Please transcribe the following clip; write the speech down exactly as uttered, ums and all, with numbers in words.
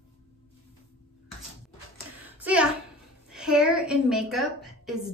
So yeah, hair and makeup is